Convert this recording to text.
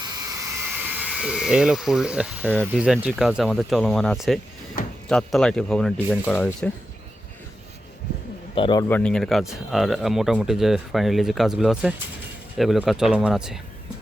এই হলো ফুল ডিজাইনটির কাজ আমাদের চলমান আছে। চারতলা একটি ভবনের ডিজাইন করা হয়েছে, তার রড বার্নিংয়ের কাজ আর মোটামুটি যে ফাইনালি যে কাজগুলো আছে এগুলো কাজ চলমান আছে।